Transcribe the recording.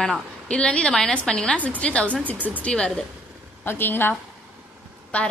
வேணாம். இதுலேருந்து இதை மைனஸ் பண்ணிங்கன்னா 60,660 வருது. ஓகேங்களா?